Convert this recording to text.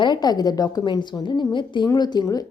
Correct ಆಗಿದೆ documents ಅಂದರೆ ನಿಮಗೆ ತಿಂಗಳು ತಿಂಗಳು.